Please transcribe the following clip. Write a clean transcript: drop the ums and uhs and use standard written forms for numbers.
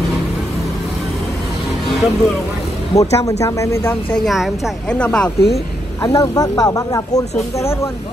Cân vừa đúng không anh? 100% em yên tâm, xe nhà em chạy, em đảm bảo tí. Anh đang bác bảo bác đạp côn sướng ra đất luôn.